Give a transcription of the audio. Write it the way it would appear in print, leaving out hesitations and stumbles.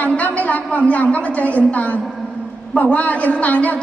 ก็ไม่รักความยามก็มาเจอเอ็มตา บอกว่าเอ็มตาเนี่ย